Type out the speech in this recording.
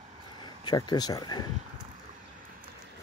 Check this out.